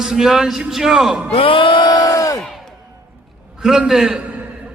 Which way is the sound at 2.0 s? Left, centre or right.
Left.